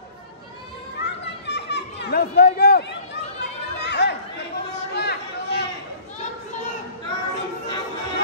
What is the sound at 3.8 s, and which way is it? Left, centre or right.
Chatter, left.